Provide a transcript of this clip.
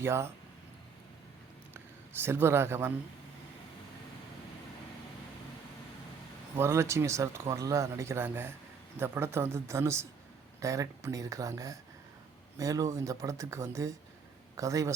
செல்வராகவன், வரலட்சுமி சரத்குமார்லாம் நடிக்கிறாங்க. இந்த படத்தை வந்து தனுஷ் டைரக்ட் பண்ணியிருக்கிறாங்க. மேலும் இந்த படத்துக்கு வந்து கதை.